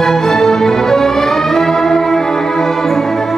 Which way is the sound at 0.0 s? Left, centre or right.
Centre.